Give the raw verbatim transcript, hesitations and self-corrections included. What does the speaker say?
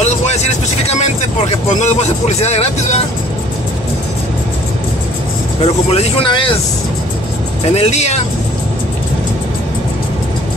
No les voy a decir específicamente porque pues no les voy a hacer publicidad de gratis, ¿verdad? Pero como les dije una vez, en el día.